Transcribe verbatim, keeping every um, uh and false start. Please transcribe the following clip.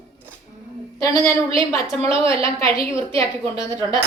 ഇതാണ് ഞാൻ ഉള്ളിയും പച്ചമുളകും എല്ലാം കഴുകി വൃത്തിയാക്കി കൊണ്ടുവന്നിട്ടുണ്ട്.